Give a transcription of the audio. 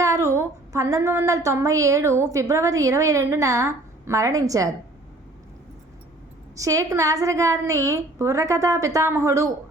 గారు 1997 ఫిబ్రవరి 22న మరణించారు. షేక్ నాజర్ గారిని బుర్రకథా పితామహుడు.